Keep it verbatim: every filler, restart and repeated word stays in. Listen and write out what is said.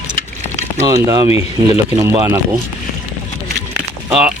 Oh, ang dami. Ang lalaki ng banak oh. Ah.